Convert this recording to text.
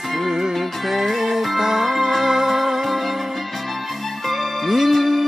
捨てた。みん。